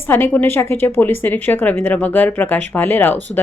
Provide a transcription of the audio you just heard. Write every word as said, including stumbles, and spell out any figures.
स्थानिक गुन्हे शाखेचे पोलीस निरीक्षक रवींद्र मगर, प्रकाश भालेराव, सुधा.